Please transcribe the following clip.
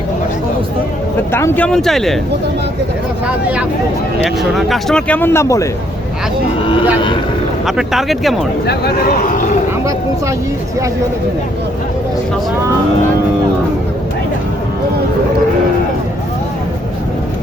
দাম কেমন চাইলে? 100 না? কাস্টমার কেমন দাম বলে? আপনার টার্গেট কেমন? আমরা 85-86 হলে দেবো।